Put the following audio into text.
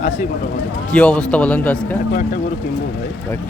আছি মোটামুটি। কি অবস্থা বলেন তো আজকে? কয়েকটা গরু কিনবো ভাই। কয়েকটা।